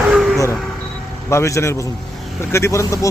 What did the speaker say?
बरं, 22 जानेवारीपासून तर कधीपर्यंत पोहोच?